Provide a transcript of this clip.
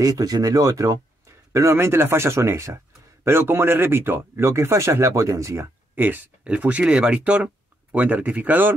Esto, enciende el otro. Pero normalmente las fallas son esas. Pero como les repito, lo que falla es la potencia. Es el fusible de varistor, puente rectificador.